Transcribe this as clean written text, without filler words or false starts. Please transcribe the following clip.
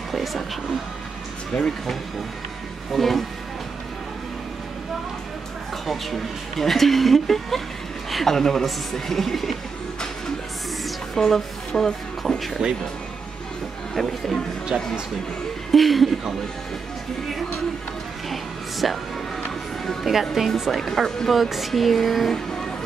Place actually. It's very colorful. Full of culture. Yeah. I don't know what else to say. Yes, full of culture. Flavor. Everything. Flavor. Japanese flavor. They call it. Okay, so they got things like art books here.